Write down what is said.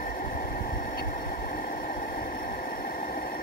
(no speech)